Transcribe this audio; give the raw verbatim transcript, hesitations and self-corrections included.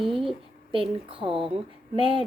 นี้เป็นของแม่